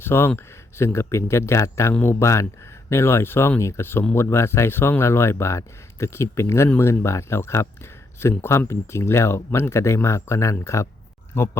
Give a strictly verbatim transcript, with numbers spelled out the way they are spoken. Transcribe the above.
ซอง ซึ่งก็เป็นญาติๆต่างหมู่บ้าน ในร้อยซองนี่ก็สมมุติว่าใส่ซองละร้อยบาท ก็คิดเป็นเงินหมื่นบาทแล้วครับ ซึ่งความเป็นจริงแล้วมันก็ได้มากกว่านั้นครับ งบ